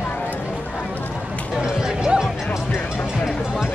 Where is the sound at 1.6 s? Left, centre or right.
Centre.